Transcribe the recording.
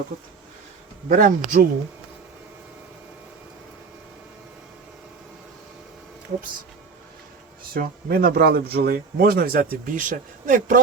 От. Беремо бджолу. Опс. Все, ми набрали бджоли. Можна взяти більше. Ну, як правило,